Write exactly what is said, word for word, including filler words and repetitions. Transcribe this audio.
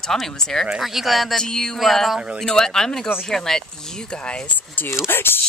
Tommy was here. Right? Aren't you glad that Do you, uh, we all? I really You know what? I'm gonna go over here and let you guys do.